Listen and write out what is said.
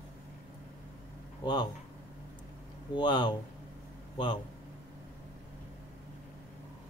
Wow. Wow. Wow.